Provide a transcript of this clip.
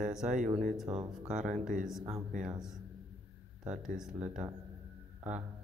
The SI unit of current is amperes. That is letter A.